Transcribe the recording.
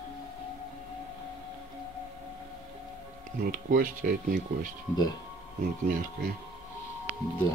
Вот кость, а это не кость. Да. Вот мягкая. Да.